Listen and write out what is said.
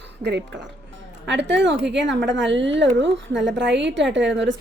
Grape colour. അടുത്തത് നോക്കിക്കേ, നമ്മുടെ നല്ല ബ്രൈറ്റ് ആയിട്ട് വരുന്ന ഒരു